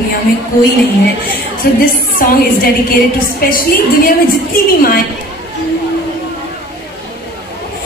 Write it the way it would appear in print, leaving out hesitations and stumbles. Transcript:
दुनिया में कोई नहीं है। So this song is dedicated to specially दुनिया में जितनी भी माएँ।